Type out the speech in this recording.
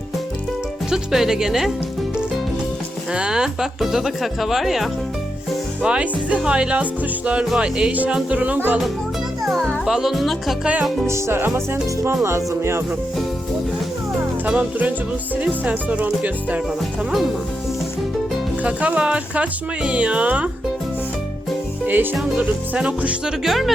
Tut böyle gene. Ha, bak burada da kaka var ya. Vay sizi haylaz kuşlar vay. Eyşan Duru'nun balonuna kaka yapmışlar. Ama sen tutman lazım yavrum. Tamam dur önce bunu sileyim, sen sonra onu göster bana, tamam mı? Kaka var, kaçmayın ya. Eyşan Duru sen o kuşları görmedin.